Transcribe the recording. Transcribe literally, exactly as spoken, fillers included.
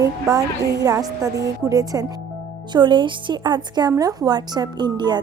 অনেকবার এই রাস্তা দিয়ে ঘুরেছেন। চলে এসেছি আজকে আমরা হোয়াটসঅ্যাপ ইন্ডিয়া।